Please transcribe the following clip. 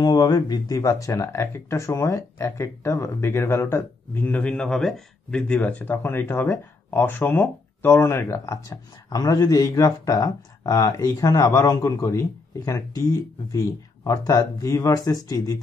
ভাবে বৃদ্ধি পাচ্ছে না, এক একটা সময় এক একটা বেগের ভ্যালুটা ভিন্ন ভিন্নভাবে বৃদ্ধি পাচ্ছে, তখন এটা হবে অসম ত্বরণের গ্রাফ। আচ্ছা, আমরা যদি এই গ্রাফটা এইখানে আবার অঙ্কন করি, এখানে টি ভি অর্থাৎ ভি ভার্সেস টি।